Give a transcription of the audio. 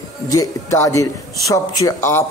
যে তাদের সবচেয়ে।